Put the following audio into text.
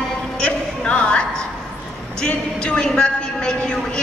If not, did doing Buffy make you